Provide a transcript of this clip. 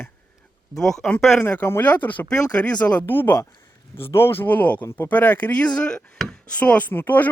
2-амперний акумулятор, що пилка різала дуба вздовж волокон. Поперек різе, сосну теж.